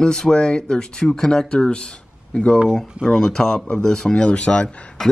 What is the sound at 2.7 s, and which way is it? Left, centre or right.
Speech, centre.